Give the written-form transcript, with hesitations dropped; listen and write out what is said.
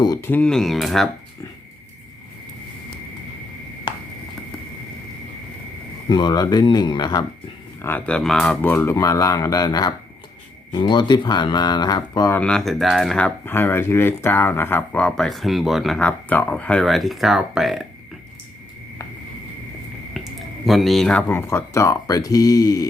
สูตรที่1นะครับ หมดเราได้1นะครับ อาจจะมาบนหรือมาล่างก็ได้นะครับ งวดที่ผ่านมานะครับ ก็น่าเสียดายนะครับ ให้ไว้ที่เลข9นะครับ ก็ไปขึ้นบนนะครับ เจาะให้ไว้ที่98วันนี้นะครับ ผมขอเจาะไปที่